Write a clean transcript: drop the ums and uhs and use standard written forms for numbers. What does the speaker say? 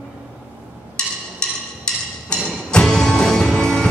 (no speech)